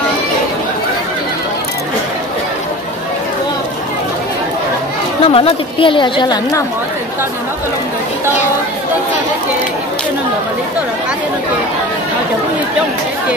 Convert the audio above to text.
Nó mà nó thì tia liền cho lắm nó.